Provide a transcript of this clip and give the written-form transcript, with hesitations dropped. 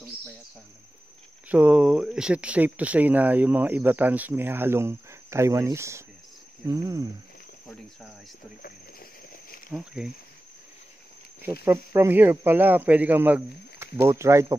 Itong Itbayat, parang ganun. So, is it safe to say na yung mga Ivatans may halong Taiwanese? Yes. According sa history po yun. Okay. So, from here pala, pwede kang mag boat ride.